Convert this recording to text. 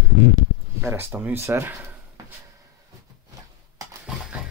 Ereszt a műszer.